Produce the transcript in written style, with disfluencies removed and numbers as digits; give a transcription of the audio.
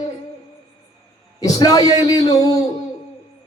ఇశ్రాయేలీలు.